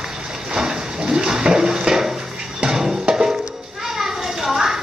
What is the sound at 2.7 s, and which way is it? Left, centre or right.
Music, centre.